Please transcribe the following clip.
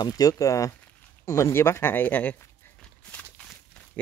Hôm trước Minh với bác Hai.